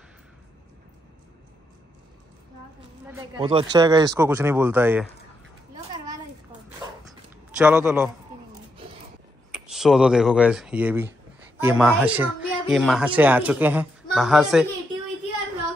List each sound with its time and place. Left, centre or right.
3.1 s speech: centre
7.5 s speech: centre
9.5 s speech: centre